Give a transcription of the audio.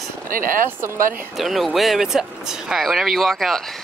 I need to ask somebody. Don't know where it's at. All right, whenever you walk out